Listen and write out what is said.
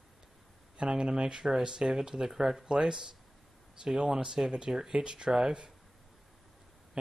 And I'm going to make sure I save it to the correct place. So you'll want to save it to your H drive.